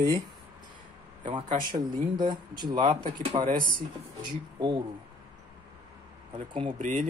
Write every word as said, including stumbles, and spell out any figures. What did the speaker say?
Aí é uma caixa linda de lata que parece de ouro. Olha como brilha.